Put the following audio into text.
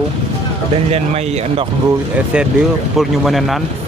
Dañ leen may ndox bu sedd pour ñu mën a naan.